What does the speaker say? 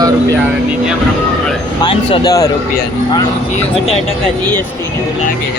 રૂપિયાની ગેમ રમવા મળે. 510 રૂપિયાની. 18% જીએસટી ને એવું લાગે.